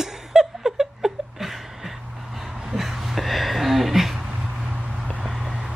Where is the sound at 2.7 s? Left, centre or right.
Centre.